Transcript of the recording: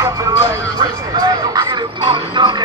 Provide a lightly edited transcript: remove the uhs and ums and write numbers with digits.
Don't get it fucked up.